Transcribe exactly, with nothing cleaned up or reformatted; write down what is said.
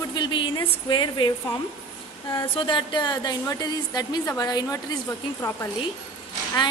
Will be in a square waveform, uh, so that uh, the inverter is, that means the inverter is working properly. And